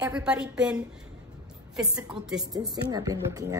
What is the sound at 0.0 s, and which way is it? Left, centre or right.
Speech, centre.